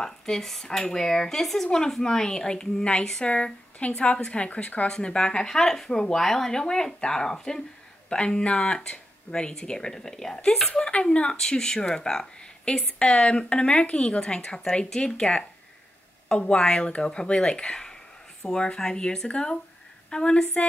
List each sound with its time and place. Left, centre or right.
0.0 s stir: centre
0.7 s speech: centre
10.7 s speech: left